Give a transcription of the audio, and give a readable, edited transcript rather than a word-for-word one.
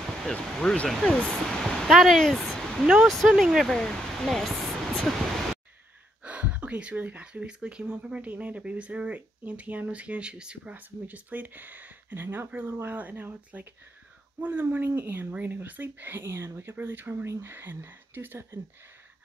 It is bruising. That is no swimming river, miss. Okay, so really fast, we basically came home from our date night. Our babysitter, Auntie Ann, was here and she was super awesome. We just played and hung out for a little while, and now it's like 1 in the morning and we're gonna go to sleep and wake up early tomorrow morning and do stuff and